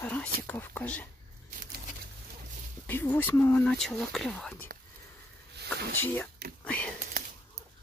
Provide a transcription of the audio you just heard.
Карасиков, каже. 7:30 начала клювати. Короче, я. Ой.